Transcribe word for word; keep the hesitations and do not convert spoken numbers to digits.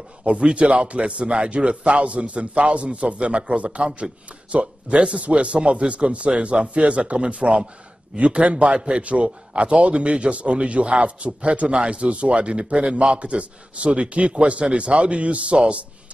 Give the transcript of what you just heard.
Of retail outlets in Nigeria, thousands and thousands of them across the country. So this is where some of these concerns and fears are coming from. You can buy petrol at all the majors, only you have to patronize those who are the independent marketers. So the key question is, how do you source